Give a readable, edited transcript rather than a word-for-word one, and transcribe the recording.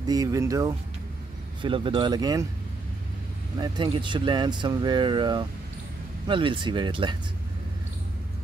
The window, fill up with oil again, and I think it should land somewhere, well, we'll see where it lands.